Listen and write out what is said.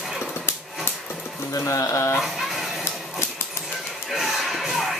I'm gonna.